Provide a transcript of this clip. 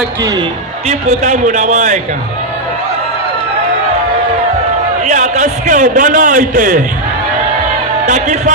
Aqui, tipo tamo na maica. Ya, Casqueu, boa noite. Daqui.